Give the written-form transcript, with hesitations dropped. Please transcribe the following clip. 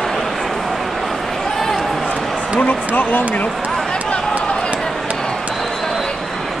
Run up's not long enough.